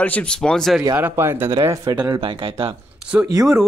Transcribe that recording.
Scholarship sponsor ಯಾರಪ್ಪ ಅಂತಂದರೆ federal bank, ಆಯಿತಾ? ಸೊ ಇವರು.